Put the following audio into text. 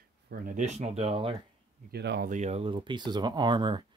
For an additional dollar, you get all the little pieces of armor.